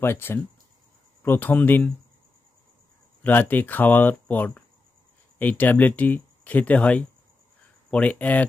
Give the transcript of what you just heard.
পাচ্ছেন, প্রথম দিন রাতে খাওয়ার পর এই ট্যাবলেটটি খেতে হয়। পরে 1